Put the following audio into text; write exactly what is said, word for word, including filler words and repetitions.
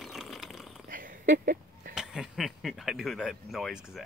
I do that noise because it